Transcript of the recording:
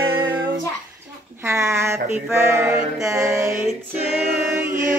Happy birthday to you.